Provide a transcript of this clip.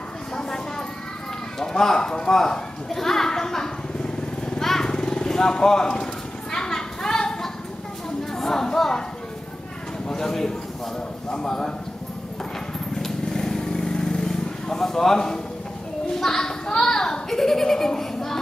2 บาทครับ 2 บาท 2 บาท 2 บาท คุณาพร 3 บาทครับ 2 บาท พอจะมี 3 บาทนะ ธรรมสอน 1 บาทครับ